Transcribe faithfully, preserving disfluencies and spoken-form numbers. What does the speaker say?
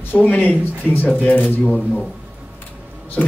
So many things are there, as you all know. So.